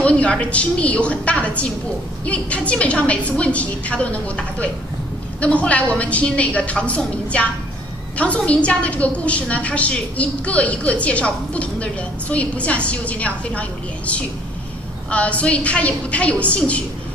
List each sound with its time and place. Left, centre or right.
0.0 s a woman's voice: centre